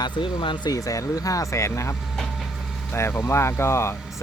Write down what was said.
ซื้อประมาณ 400,000 หรือ 500,000 นะครับ แต่ผมว่าก็